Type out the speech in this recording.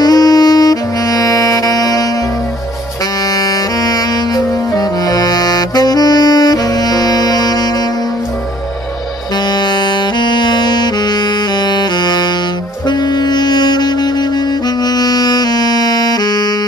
(no speech)